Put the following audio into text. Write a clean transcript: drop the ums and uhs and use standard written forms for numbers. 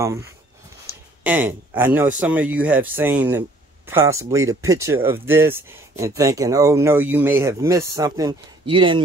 And I know some of you have seen possibly the picture of this and thinking, oh no, you may have missed something. You didn't.